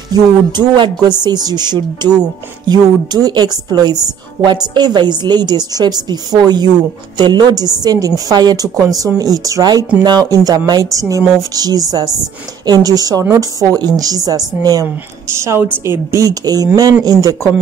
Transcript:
You will do what God says you should do. You will do exploits. Whatever is laid as traps before you, the Lord is sending fire to consume it right now in the mighty name of Jesus. And you shall not fall in Jesus' name. Shout a big amen in the comment.